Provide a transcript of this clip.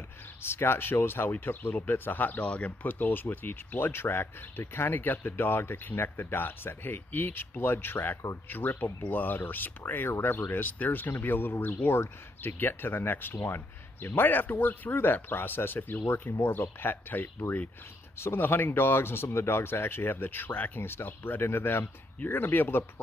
Scott shows how he took little bits of hot dog and put those with each blood track to kind of get the dog to connect the dots that, hey, each blood track or drip of blood or spray or whatever it is, there's going to be a little reward to get to the next one. You might have to work through that process if you're working more of a pet type breed. Some of the hunting dogs and some of the dogs that actually have the tracking stuff bred into them, you're going to be able to